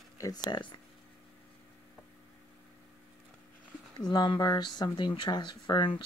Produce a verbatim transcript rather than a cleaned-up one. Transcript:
It says lumbar something transfer.